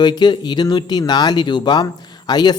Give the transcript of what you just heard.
204 രൂപ. IS.